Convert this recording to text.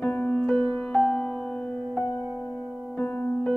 (no speech)